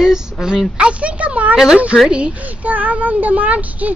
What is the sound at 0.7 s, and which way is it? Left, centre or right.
A child's voice, right.